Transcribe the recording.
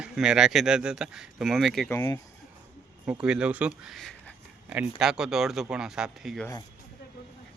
મેં રાખી દીધા હતા, તો મમ્મી કહે કે હું મૂકવી દઉં છું. અને ટાંકો તો અડધો પોણો સાફ થઈ ગયો હે.